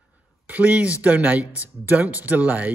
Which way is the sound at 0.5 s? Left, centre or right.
Right.